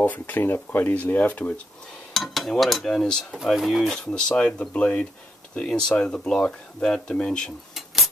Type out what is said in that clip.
Off and clean up quite easily afterwards. And what I've done is I've used from the side of the blade to the inside of the block that dimension.